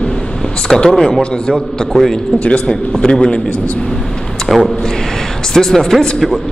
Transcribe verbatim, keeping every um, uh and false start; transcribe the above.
с которыми можно сделать такой интересный прибыльный бизнес. Вот. Соответственно, в принципе,